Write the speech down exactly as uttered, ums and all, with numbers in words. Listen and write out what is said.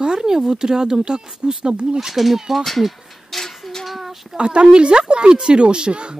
Пекарня вот рядом, так вкусно булочками пахнет. А там нельзя купить, Сереж, их?